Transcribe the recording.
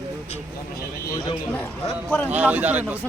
করেন।